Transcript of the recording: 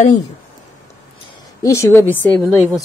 Telling you. Issue wey be say we no even.